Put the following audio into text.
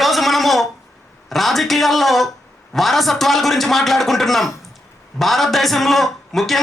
ఈరోజు మనము రాజకీయాల్లో వారసత్వాల గురించి మాట్లాడుకుంటున్నాం. భారతదేశంలో ముఖ్యంగా.